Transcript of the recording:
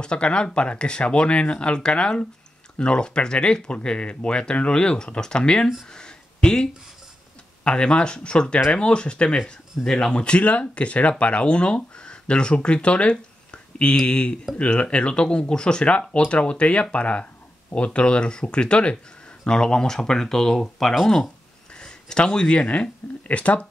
Este canal para que se abonen al canal. No los perderéis porque voy a tenerlo yo y vosotros también. Y además sortearemos este mes de la mochila, que será para uno de los suscriptores, y el otro concurso será otra botella para otro de los suscriptores. No lo vamos a poner todo para uno. Está muy bien, ¿eh? Está